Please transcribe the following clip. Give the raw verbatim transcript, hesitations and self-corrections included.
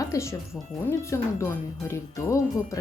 Щоб вогонь у цьому домі горів довго.